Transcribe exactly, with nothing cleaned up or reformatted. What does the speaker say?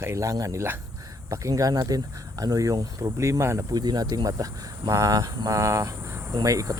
Kailangan nila. Pakinggan natin ano yung problema na pwede nating mata, ma, ma, kung may.